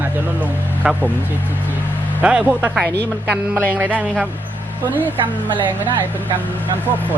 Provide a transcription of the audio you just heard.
อาจจะลดลง ครับผม ฉีดฉีดฉีด แล้วไอ้พวกตะข่ายนี้มันกันแมลงอะไรได้ไหมครับ ตัวนี้กันแมลงไม่ได้เป็นกันพวกฝน